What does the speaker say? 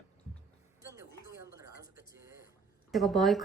제가 마이크.